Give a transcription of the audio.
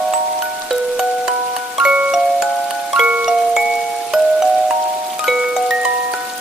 (no speech)